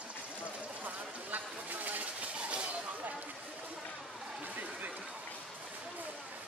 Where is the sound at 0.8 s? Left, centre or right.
Right.